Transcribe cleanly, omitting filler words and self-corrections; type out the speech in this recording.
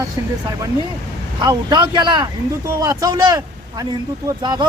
शिंदे साहेबांनी हा उठाव केला, हिंदुत्व वाचवलं आणि हिंदुत्व जागवलं.